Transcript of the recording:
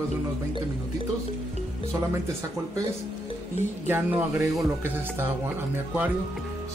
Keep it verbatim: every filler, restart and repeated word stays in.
De unos veinte minutitos, solamente saco el pez y ya no agrego lo que es esta agua a mi acuario.